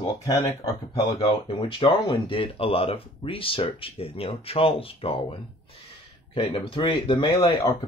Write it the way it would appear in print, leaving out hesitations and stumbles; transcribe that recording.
Volcanic archipelago in which Darwin did a lot of research in, you know, Charles Darwin. Okay, number 3, the Malay